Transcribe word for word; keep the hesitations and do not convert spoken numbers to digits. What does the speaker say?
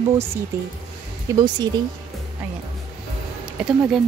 Cebu City. Cebu City. Ayan. Ito maganda.